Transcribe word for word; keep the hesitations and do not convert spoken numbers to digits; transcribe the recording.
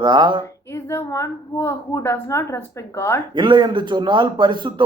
Is the one who, who does not respect God? இல்லை என்று சொன்னால் பரிசுத்த.